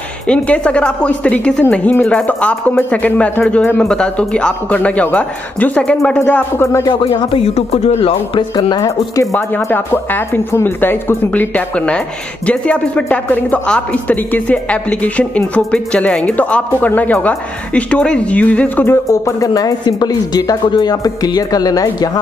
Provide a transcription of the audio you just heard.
In case अगर आपको इस तरीके से नहीं मिल रहा है तो आपको मैं सेकंड मेथड जो है मैं बताता हूँ कि आपको करना क्या होगा। जो सेकंड मेथड है आपको करना क्या होगा, यहाँ पे यूट्यूब को जो है लॉन्ग प्रेस करना है। उसके बाद यहाँ पे आपको ऐप इन्फो मिलता है, इसको सिंपली टैप करना है। जैसे आप इस पर टैप करेंगे तो आप इस तरीके से एप्लीकेशन इन्फो पे चले आएंगे। तो आपको करना क्या होगा, स्टोरेज यूजेस को जो है ओपन करना है। सिंपली इस डेटा को जो है यहाँ पे क्लियर कर लेना है। यहाँ